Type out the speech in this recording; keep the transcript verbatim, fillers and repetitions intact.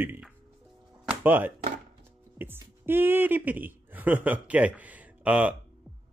But it's itty bitty. Okay. Uh,